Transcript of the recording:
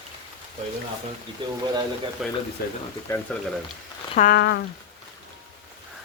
पहिलं ना आपण इथे उभं राहिलं काय पहिलं दिसायचं ना, ते कॅन्सल करायचं. हा.